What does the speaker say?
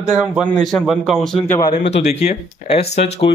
हम one nation one counselling के बारे में। तो देखिए, एज सच कोई